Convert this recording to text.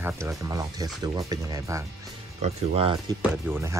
ครับเดี๋ยวเราจะมาลอง test ดูว่าเป็นยังไงบ้าง ก็คือว่าที่เปิดอยู่นะฮะ